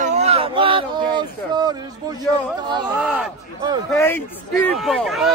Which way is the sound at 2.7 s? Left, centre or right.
Centre.